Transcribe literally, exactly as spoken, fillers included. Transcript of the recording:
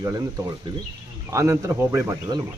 ಗಳಿಂದ ತಗೊಳ್ತೀವಿ. ಆನಂತರ ಹೋಬಳಿ ಮಟ್ಟದಲ್ಲಿ ಮಾಡ್ತೀವಿ.